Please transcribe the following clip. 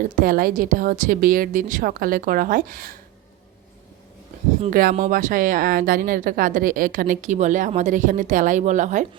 তেলাই, যেটা হচ্ছে বিয়ের দিন সকালে করা হয়। গ্রাম্য ভাষায় জানি না এটা কাদের এখানে কি বলে, আমাদের এখানে তেলাই বলা হয়।